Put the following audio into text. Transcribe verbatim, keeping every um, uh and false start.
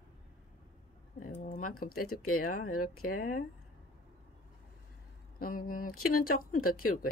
요만큼 떼줄게요. 이렇게. 음, 키는 조금 더 키울 거예요.